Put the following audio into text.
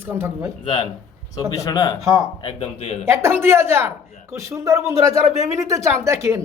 Discount থাকবে ভাই। যান, 2400 না? হ্যাঁ। একদম 2000। একদম 2000। খুব সুন্দর বন্ধুরা, যারা বেবি নিতে চান দেখেন।